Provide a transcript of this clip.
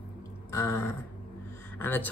And the